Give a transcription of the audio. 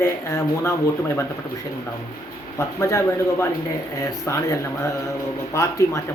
മൂന്നാം വോട്ടുമായി ബന്ധപ്പെട്ട വിഷയങ്ങളുണ്ടാകുന്നു. പത്മജ വേണുഗോപാലിന്റെ സ്ഥാനചലനം, പാർട്ടി മാറ്റം.